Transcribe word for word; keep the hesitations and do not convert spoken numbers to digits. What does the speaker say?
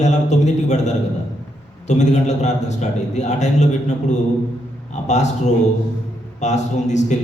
ఎలా తొమ్మిదింటికి పెడతారు కదా, తొమ్మిది గంటలకు ప్రార్థన స్టార్ట్ అయింది. ఆ టైంలో పెట్టినప్పుడు ఆ పాస్టరు పాస్టర్ని తీసుకెళ్ళి.